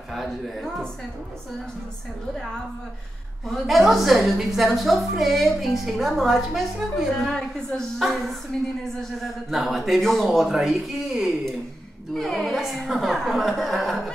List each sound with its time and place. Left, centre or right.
0.1 s a woman's voice: centre
3.4 s a woman's voice: centre
9.5 s a woman's voice: centre